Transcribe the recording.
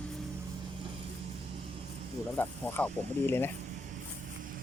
อยู่ระดับหัวเข่าผมพอดีเลยนะ